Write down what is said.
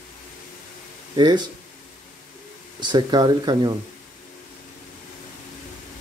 Es secar el cañón.